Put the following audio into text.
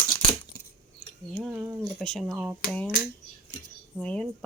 Ayan, hindi pa siya na-open. Ngayon.